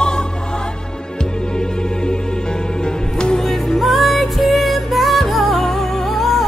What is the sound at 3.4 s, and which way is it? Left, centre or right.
Music, centre.